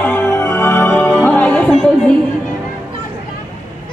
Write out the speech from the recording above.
और आइए संतोष जी।